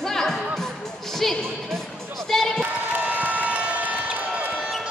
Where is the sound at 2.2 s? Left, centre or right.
Centre.